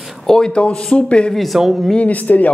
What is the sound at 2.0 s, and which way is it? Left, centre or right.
Speech, left.